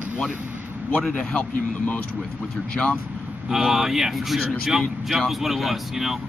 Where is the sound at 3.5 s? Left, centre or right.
Centre.